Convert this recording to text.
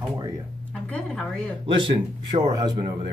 How are you? I'm good. How are you? Listen, show her husband over there.